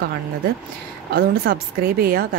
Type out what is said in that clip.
കാണുന്നത്. അതുകൊണ്ട് സബ്സ്ക്രൈബ് ചെയ്യുക.